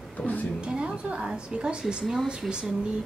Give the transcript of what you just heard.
Toxin. Can I also ask, because his nails recently